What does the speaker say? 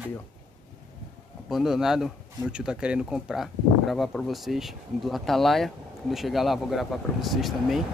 Aí, ó. Abandonado, meu tio tá querendo comprar. Vou gravar pra vocês do Atalaia. Quando eu chegar lá, vou gravar pra vocês também.